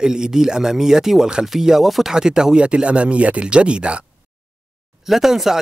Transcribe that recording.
LED الأمامية والخلفية وفتحة التهوية الأمامية الجديدة. لا تنسى.